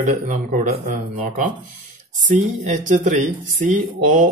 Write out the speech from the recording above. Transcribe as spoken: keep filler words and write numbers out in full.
നമുക്കിവിടെ നോക്കാം. C H three C O.